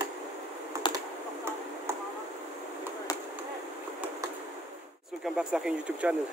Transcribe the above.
Welcome back sa aking YouTube channel.